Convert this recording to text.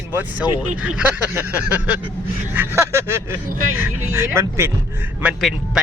บ่โสด กูให้อีหลี มันเป็น